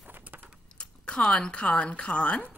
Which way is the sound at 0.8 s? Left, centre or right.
Centre.